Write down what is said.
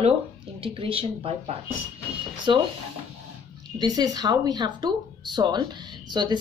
Integration by parts. So this is how we have to solve. So this